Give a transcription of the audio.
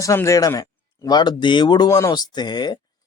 చేయడమే. వాడు దేవుడు అని వస్తే.